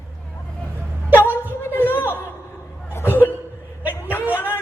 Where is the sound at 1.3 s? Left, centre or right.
Left.